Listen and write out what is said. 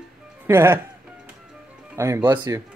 I mean, bless you.